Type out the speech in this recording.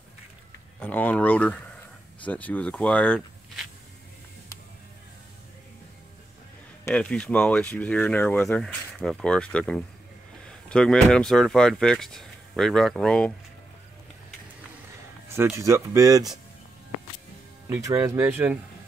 An on-roader since she was acquired. Had a few small issues here and there with her. But of course, took them in, had them certified and fixed. Ready to rock and roll. Said she's up for bids. New transmission.